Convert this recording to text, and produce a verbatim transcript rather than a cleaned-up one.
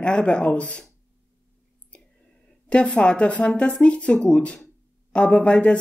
Erbe aus. Der Vater fand das nicht so gut, aber weil der